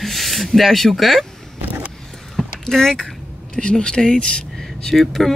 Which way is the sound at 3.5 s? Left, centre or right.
Left.